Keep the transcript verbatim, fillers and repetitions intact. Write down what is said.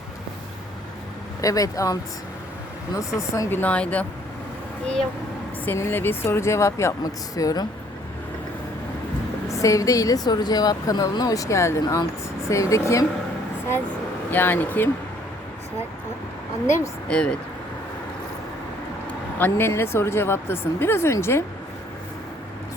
Evet Ant. Nasılsın? Günaydın. İyiyim. Seninle bir soru cevap yapmak istiyorum. Sevde ile Soru Cevap kanalına hoş geldin Ant. Sevde kim? Sensin. Yani kim? Sen anne misin? Evet. Annenle soru cevaptasın. Biraz önce